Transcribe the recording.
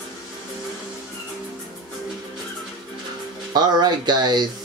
Alright guys,